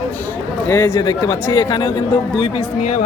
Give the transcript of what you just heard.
এই যে দেখতে পাচ্ছি এখানেও কিন্তু দুই পিস নিয়ে।